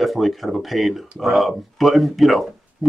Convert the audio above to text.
Definitely kind of a pain. Right. But, you know,